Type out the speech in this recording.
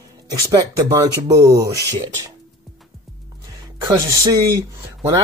Expect a bunch of bullshit. 'Cause you see, when I